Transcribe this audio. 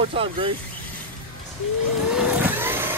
More time, Grace.